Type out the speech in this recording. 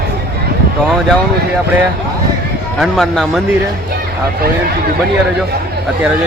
તો હવે જવાનું છે આપણે હનુમાનના મંદિરે. હા, તો એમ સુધી બની રહેજો. અત્યારે.